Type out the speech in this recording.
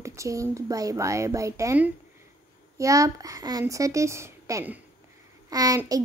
To change by y by 10. Yep, and set is 10. And